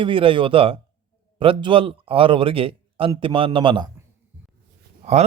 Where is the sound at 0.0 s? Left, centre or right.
Right.